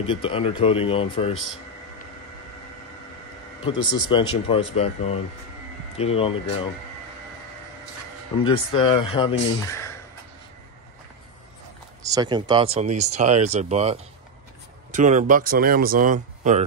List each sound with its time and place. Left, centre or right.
0.0 s speech: centre
3.6 s speech: centre
5.9 s speech: centre
8.5 s speech: centre
12.0 s speech: centre